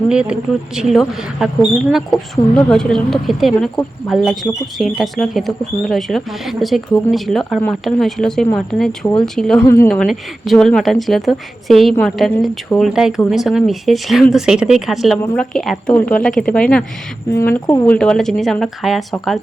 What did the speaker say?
একটু ছিল। আর ঘুগনিটা না খুব সুন্দর হয়েছিল জানো তো খেতে, মানে খুব ভালো লাগছিলো, খুব সেন্ট আসছিলো, খেতেও খুব সুন্দর হয়েছিল। তো সেই ঘুগনি ছিল আর মাটন হয়েছিল, সেই মাটনের ঝোল ছিল, মানে ঝোল মাটন ছিল। তো সেই মাটনের ঝোলটা এই ঘুগনির সঙ্গে মিশিয়েছিলাম, তো সেইটাতেই খাচ্ছিলাম। আমরা কি এত উল্টোপাল্টা খেতে পারি না, মানে খুব উল্টোপাল্টা জিনিস আমরা খাই। আর সকাল।